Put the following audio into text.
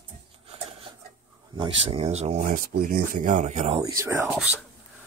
Nice thing is I won't have to bleed anything out. I got all these valves.